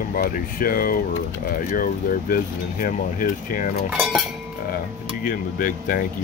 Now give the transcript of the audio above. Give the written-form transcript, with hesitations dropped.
Somebody's show, or you're over there visiting him on his channel, you give him a big thank you.